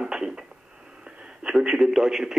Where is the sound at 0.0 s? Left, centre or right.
Centre.